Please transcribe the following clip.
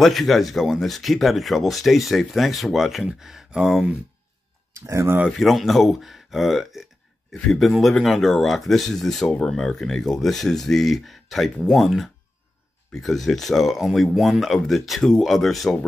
Let you guys go on this. Keep out of trouble. Stay safe. Thanks for watching. And if you don't know, if you've been living under a rock, this is the Silver American Eagle. This is the Type 1, because it's only one of the two other silver